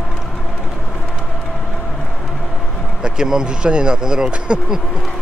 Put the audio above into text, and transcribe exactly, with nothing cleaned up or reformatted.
Takie mam życzenie na ten rok.